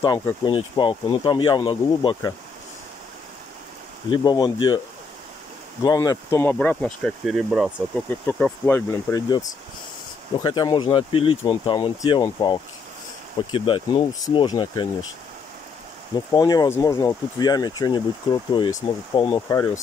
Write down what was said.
Там какую-нибудь палку. Ну там явно глубоко. Либо вон где... Главное потом обратно ж как перебраться. Только вплавь, блин, придется. Ну хотя можно опилить вон там, вон те вон палки покидать. Ну сложно, конечно. Но вполне возможно, вот тут в яме что-нибудь крутое есть. Может, полно хариуса.